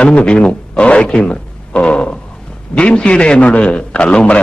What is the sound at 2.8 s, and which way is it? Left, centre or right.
A man's voice, left.